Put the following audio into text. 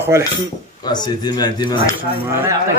أخويا الحسن. اسيدي ما عندي ما.